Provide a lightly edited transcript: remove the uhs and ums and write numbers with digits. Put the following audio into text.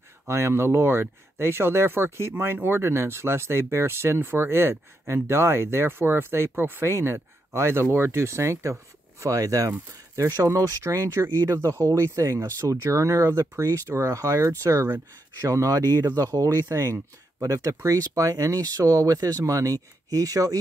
I am the Lord. They shall therefore keep mine ordinance, lest they bear sin for it, and die. Therefore, if they profane it, I, the Lord, do sanctify them. There shall no stranger eat of the holy thing. A sojourner of the priest or a hired servant shall not eat of the holy thing. But if the priest buy any soul with his money, he shall eat.